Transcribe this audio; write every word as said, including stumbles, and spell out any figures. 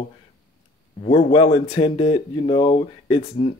We're well-intended, you know, it's